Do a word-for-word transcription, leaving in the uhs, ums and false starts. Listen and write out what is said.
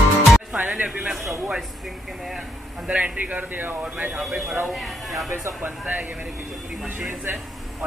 Finally अभी मैं प्रभु ice cream के मैं अंदर एंट्री कर दिया और मैं जहाँ पे खड़ा हूँ यहाँ पे सब बनता है। ये मेरे पीछे पूरी मशीन्स है। और।